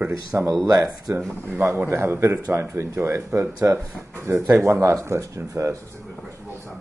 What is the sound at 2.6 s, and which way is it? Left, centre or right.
A man's voice, right.